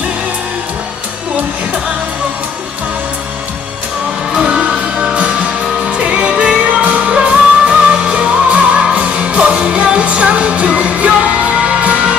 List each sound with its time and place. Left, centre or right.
5.1 s music: right
6.8 s music: right